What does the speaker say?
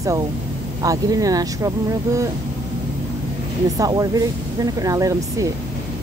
So I get in there and I scrub them real good in the saltwater vinegar, and I let them sit.